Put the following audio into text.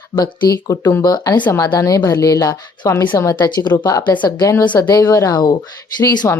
भक्ती, कुटुंब आणि समाधानाने भरलेला. स्वामी समर्थाची कृपा आपल्या सगळ्यांवर सदैव राहो. श्री स्वामी.